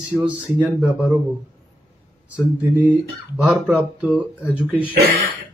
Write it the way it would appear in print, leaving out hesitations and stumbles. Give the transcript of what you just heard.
O swinani beparo bo chwng tini bharprapto education.